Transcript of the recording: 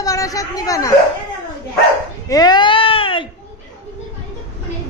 বারাসাত নিবা না। এই।